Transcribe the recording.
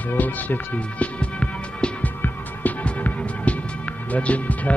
Old cities. Legend.